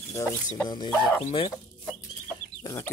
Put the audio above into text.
Dela ensinando eles a comer. Ela aqui.